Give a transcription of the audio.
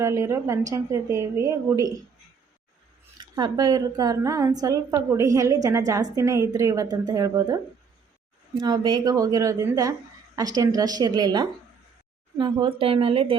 ಅಲ್ಲಿರೋ ಬನಶಂಕರಿ ದೇವಿಯ ಗುಡಿ. ಹಬ್ಬ ಇರೋ ಕಾರಣ ಒಂದು ಸ್ವಲ್ಪ ಗುಡಿಯಲ್ಲಿ ಜನ ಜಾಸ್ತಿನೇ ಇದ್ದರು ಇವತ್ತಂತ ಹೇಳ್ಬೋದು. ನಾವು ಬೇಗ ಹೋಗಿರೋದ್ರಿಂದ ಅಷ್ಟೇನು ರಶ್ ಇರಲಿಲ್ಲ. ನಾವು ಹೋದ ಟೈಮಲ್ಲಿ.